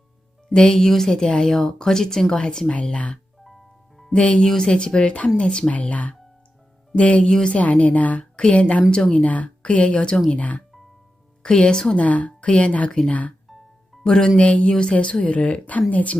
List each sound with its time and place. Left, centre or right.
0.5 s speech: centre
4.1 s a woman's voice: left
5.7 s a woman's voice: left
7.3 s speech: centre
7.5 s a woman's voice: left
8.2 s a woman's voice: centre
9.1 s a woman's voice: left
11.4 s speech: centre
11.9 s a woman's voice: left
14.0 s a woman's voice: centre; by 16.1 s left